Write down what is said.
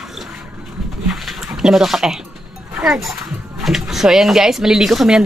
Alam mo to kape. So, ayan guys, maliligo kami ng